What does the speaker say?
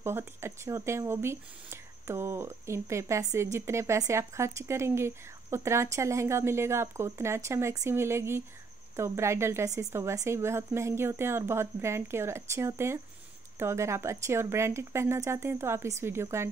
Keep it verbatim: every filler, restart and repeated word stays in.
बहुत ही अच्छे होते हैं वो भी। तो इन पे पैसे, जितने पैसे आप खर्च करेंगे उतना अच्छा लहंगा मिलेगा आपको, उतना अच्छा मैक्सी मिलेगी। तो ब्राइडल ड्रेसेस तो वैसे ही बहुत महंगे होते हैं और बहुत ब्रांड के और अच्छे होते हैं। तो अगर आप अच्छे और ब्रांडेड पहनना चाहते हैं तो आप इस वीडियो को एंड।